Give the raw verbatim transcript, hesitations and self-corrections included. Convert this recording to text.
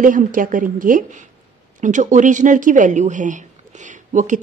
हम क्या करेंगे, जो ओरिजिनल की वैल्यू है वो कितनी।